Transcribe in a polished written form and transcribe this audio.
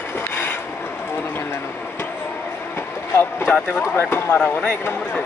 वो तो मिलने तो अब जाते हुए तो प्लेटफॉर्म मारा होगा ना एक नंबर से।